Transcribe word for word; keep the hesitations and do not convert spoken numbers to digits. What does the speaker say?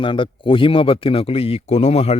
ಕೊಹಿಮಾ ಬತ್ತಿನಕುಲು ಈ ಕೊನೊಮಹಳ್ಳಿ.